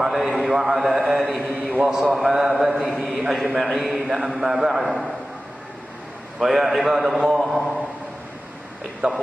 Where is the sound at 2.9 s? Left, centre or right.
Centre.